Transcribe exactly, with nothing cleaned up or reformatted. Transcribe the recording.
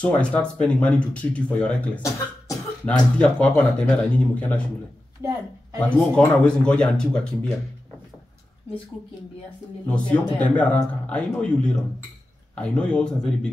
So I start spending money to treat you for your recklessness. Na auntie yako hapo anatembea na nyinyi mkienda shule. Dad, But wewe ukaona huwezi ngoja auntie ukakimbia. Mimi sikukimbia, si No, sio kutembea haraka. I know you, Liron. I know you're also a very big.